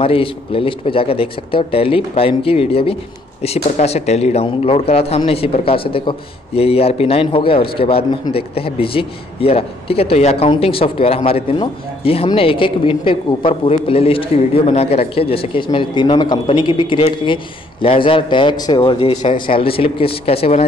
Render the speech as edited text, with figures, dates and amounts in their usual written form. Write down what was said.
हमारी इस प्लेलिस्ट पे जाकर देख सकते हो। टैली प्राइम की वीडियो भी इसी प्रकार से टैली डाउनलोड करा था हमने, इसी प्रकार से देखो ये ERP 9 हो गया। और इसके बाद में हम देखते हैं बिजी ये रहा, ठीक है। तो ये अकाउंटिंग सॉफ्टवेयर हमारे तीनों, ये हमने एक एक बिन पे ऊपर पूरे प्लेलिस्ट की वीडियो बना के रखी है। जैसे कि इसमें तीनों में कंपनी की भी क्रिएट की, लेजर, टैक्स और ये सैलरी स्लिप किस कैसे बनाए।